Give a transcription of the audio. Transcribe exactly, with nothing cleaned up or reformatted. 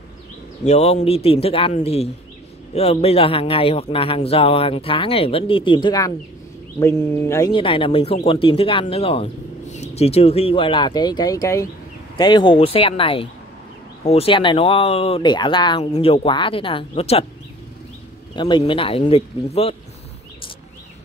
Nhiều ông đi tìm thức ăn thì bây giờ hàng ngày hoặc là hàng giờ hoặc hàng tháng này vẫn đi tìm thức ăn. Mình ấy như này là mình không còn tìm thức ăn nữa rồi. Chỉ trừ khi gọi là cái cái cái cái hồ sen này, hồ sen này nó đẻ ra nhiều quá thế là nó chật, mình mới lại nghịch mình vớt.